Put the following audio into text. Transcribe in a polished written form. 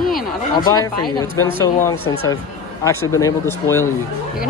I'll buy it for you. It's been so long since I've actually been able to spoil you.